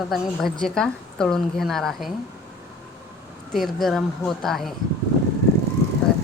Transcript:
आता मी भज्जे का तळून घेणार आहे. तेल गरम होत आहे.